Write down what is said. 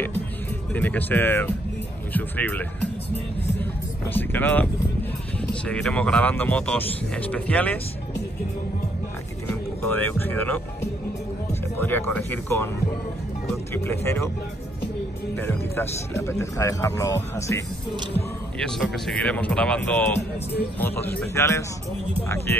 Tiene que ser insufrible. Así que nada, seguiremos grabando motos especiales. Aquí tiene un poco de óxido, ¿no? Se podría corregir con triple cero, pero quizás le apetezca dejarlo así. Y eso, que seguiremos grabando motos especiales aquí.